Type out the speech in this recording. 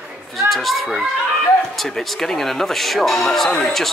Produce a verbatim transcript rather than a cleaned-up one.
Visitors through Tibbetts getting in another shot, and that's only just.